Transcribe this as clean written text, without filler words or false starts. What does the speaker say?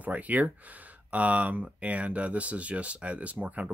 Right here. And this is just, it's more comfortable.